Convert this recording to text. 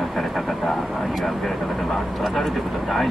された方、被害を受けられた方が当たるということは大